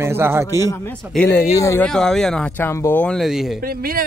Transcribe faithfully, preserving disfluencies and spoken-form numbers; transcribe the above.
Mesas aquí. Y le dije yo todavía, no, a chambón, le dije. Mire.